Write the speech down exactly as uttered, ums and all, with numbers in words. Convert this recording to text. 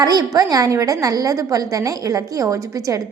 കറി ഇപ്പോൾ ഞാനിവിടെ നല്ലതുപോലെ തന്നെ ഇളക്കി യോജിപ്പിച്ചെടുത്ത്.